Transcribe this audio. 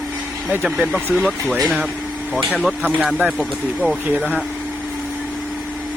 ไม่จำเป็นต้องซื้อรถสวยนะครับ ขอแค่รถทำงานได้ปกติก็โอเคแล้วฮะ